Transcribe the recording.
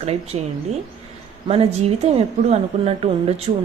Subscribe చేయండి. మన జీవితం ఎప్పుడు అనుకున్నట్టు ఉండొచ్చు.